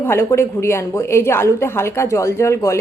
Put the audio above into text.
ভালো করে ঘুরিয়ে আনবো। এই যে আলুতে হালকা জল জল গলে।